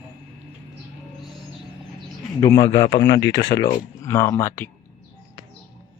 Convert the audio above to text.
Gumagapang na dito sa loob, mga kamatik.